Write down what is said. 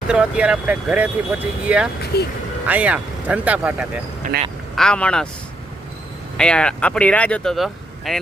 મિત્રો, અત્યારે આપણે ઘરેથી પહોંચી ગયા અહીંયા જનતા ફાટકે અને આ માણસ અહીંયા આપણી રાહ જોતો હતો અને.